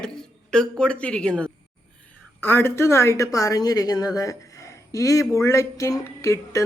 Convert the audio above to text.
കൊടുത്തിരിക്കുന്നത്. അടുത്തതായിട്ട് പറഞ്ഞിരിക്കുന്നത് ഈ ബുള്ളറ്റിൻ കിട്ടുന്ന.